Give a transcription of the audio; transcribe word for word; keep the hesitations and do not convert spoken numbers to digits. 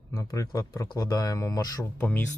Наприклад, прокладаємо маршрут по місту.